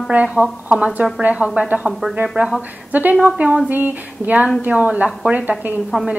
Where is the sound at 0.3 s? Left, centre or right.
Centre.